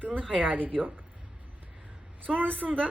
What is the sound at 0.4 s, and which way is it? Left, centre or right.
Speech, right.